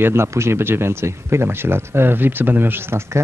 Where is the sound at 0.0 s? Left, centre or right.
Right.